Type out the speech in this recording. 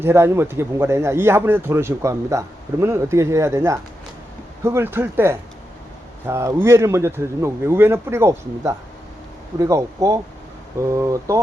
제라늄 어떻게 분갈이하냐? 이 화분에서 도로 심고 합니다. 그러면은 어떻게 해야 되냐? 흙을 틀 때, 자, 위에를 먼저 틀어주면 위에는 뿌리가 없습니다. 뿌리가 없고, 또.